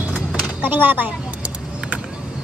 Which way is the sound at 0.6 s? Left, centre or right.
Right.